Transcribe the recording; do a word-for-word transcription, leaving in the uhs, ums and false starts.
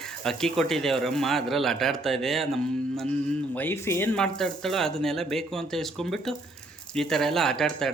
ಅಕ್ಕಿ ಕೊಟ್ಟಿದೆ ಅವರಮ್ಮ, ಅದರಲ್ಲಿ ಆಟ ಆಡ್ತಾ ಇದೆ. ನಮ್ಮ ನನ್ನ ವೈಫ್ ಏನು ಮಾಡ್ತಾ ಇರ್ತಾಳೋ ಅದನ್ನೆಲ್ಲ ಬೇಕು ಅಂತ ಇಸ್ಕೊಂಡ್ಬಿಟ್ಟು ಈ ಥರ ಎಲ್ಲ ಆಟ ಆಡ್ತಾ.